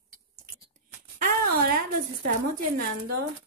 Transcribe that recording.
Ahora los estamos llenando.